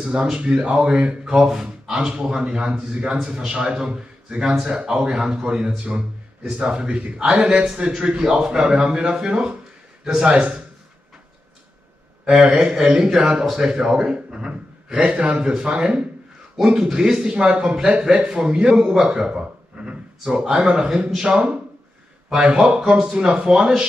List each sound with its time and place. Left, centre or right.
0.0 s speech: right
1.2 s a man's voice: centre
5.9 s a sound: centre
6.6 s a man's voice: right
12.6 s a man's voice: centre
16.5 s a man's voice: centre